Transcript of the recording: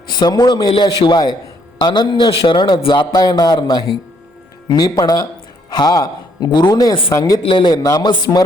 समूळ मेल्याशिवाय अनन्य शरण जाता येणार नाही. मीपणा हा गुरुने सांगितलेले नामस्मरण.